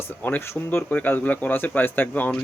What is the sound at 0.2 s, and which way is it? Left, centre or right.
Speech, left.